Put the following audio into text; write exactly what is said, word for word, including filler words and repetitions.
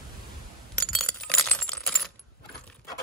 (no speech)